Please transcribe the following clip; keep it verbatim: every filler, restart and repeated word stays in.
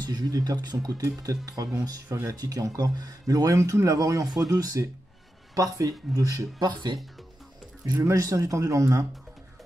Si j'ai eu des cartes qui sont cotées, peut-être Dragon, Cipher Galactique et encore. Mais le Royaume Toon, l'avoir eu en fois deux, c'est parfait de chez parfait. J'ai le Magicien du Temps du lendemain.